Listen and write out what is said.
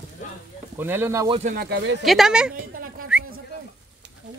Ponerle una bolsa en la cabeza. Quítame.